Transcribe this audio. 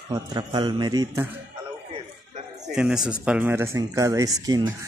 Otra palmerita. Tiene sus palmeras en cada esquina.